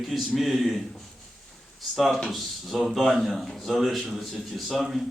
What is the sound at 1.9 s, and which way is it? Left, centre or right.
A man's voice, centre.